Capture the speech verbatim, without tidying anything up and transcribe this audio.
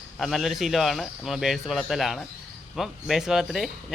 അത് നല്ലൊരു ശീലമാണ്, നമ്മൾ ബേഡ്സ് വളർത്തലാണ്. അപ്പം ബേഡ്സ് വളർത്തൽ.